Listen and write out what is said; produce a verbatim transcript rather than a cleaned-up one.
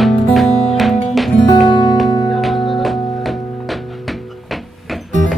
(no speech)